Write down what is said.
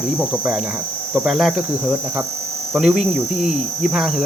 หรือ 26 ตัวแปรนะฮะตัวแปรแรกก็คือเฮิร์ตนะครับ ตอนนี้วิ่งอยู่ที่ 25 เฮิร์ต